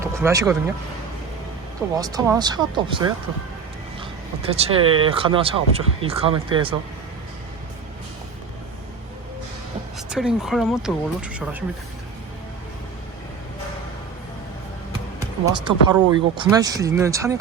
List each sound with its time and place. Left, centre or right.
0.0 s vehicle: centre
2.0 s speech: centre
4.4 s speech: centre
10.1 s speech: centre
15.2 s speech: centre